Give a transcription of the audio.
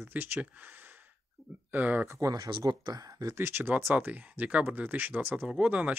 2000, какой у нас сейчас год-то? 2020, декабрь 2020 года, на